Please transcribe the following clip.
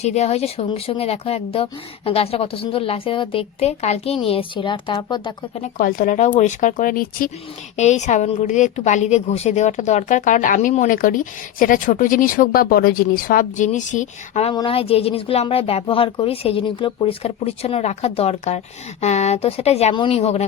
দেওয়া হয়েছে। সঙ্গে সঙ্গে দেখো একদম গাছটা কত সুন্দর লাগছে দেখো দেখতে, কালকেই নিয়ে এসেছিলো। আর তারপর দেখো এখানে কলতলাটাও পরিষ্কার করে নিচ্ছি। এই সাবান গুঁড়ি দিয়ে একটু বালি দিয়ে ঘষে দেওয়াটা দরকার, কারণ আমি মনে করি সেটা ছোট জিনিস হোক বা বড় জিনিস, সব জিনিসই আমার মনে হয় যে জিনিসগুলো আমরা ব্যবহার করি সেই জিনিসগুলো পরিষ্কার পরিচ্ছন্ন রাখা দরকার। তো সেটা যেমনই হোক না।